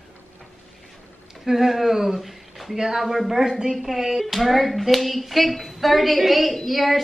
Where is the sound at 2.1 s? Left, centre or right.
Centre.